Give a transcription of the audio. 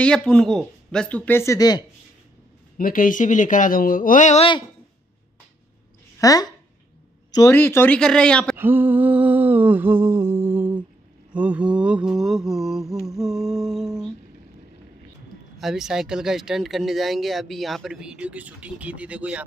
ये अपन को, बस तू पैसे दे, मैं कहीं से भी लेकर आ जाऊंगा। ओए ओए, हैं चोरी चोरी कर रहे हैं यहाँ पर। हो। अभी साइकिल का स्टंट करने जाएंगे। अभी यहाँ पर वीडियो की शूटिंग की थी, देखो यहाँ।